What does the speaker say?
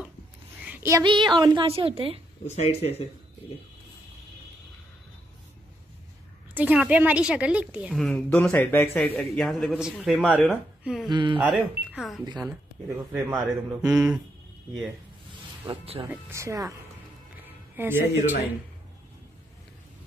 ये अभी ऑन कहाँ से होते हैं? उस साइड से ऐसे। तो यहाँ पे हमारी शक्ल दिखती है। दोनों side, back side. यहाँ से देखो तुम फ्रेम में आ रहे हो ना? आ रहे हो? हाँ। दिखाना। ये देखो फ्रेम में आ रहे हो तुम लोग। ये। अच्छा। अच्छा। ये हीरो 9।